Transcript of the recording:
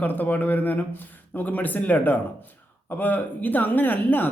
കറുത്തപാട് വരുന്നതിനും നമുക്ക് മെഡിസിൻ ലെഡാണ്. അപ്പോൾ ഇതങ്ങനെയല്ല.